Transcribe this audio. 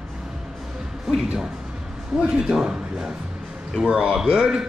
What are you doing? What are you doing, my love? We're all good.